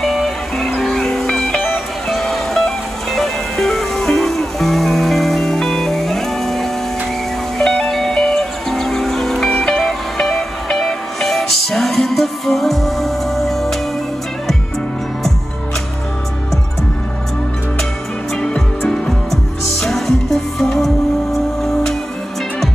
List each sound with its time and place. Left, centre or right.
0.0 s music: centre
1.3 s music: centre
2.0 s music: centre
18.3 s music: centre